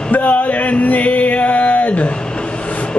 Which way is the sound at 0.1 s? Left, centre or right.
Left.